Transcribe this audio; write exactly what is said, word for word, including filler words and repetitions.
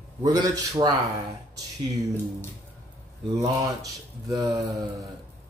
We're gonna try to launch the.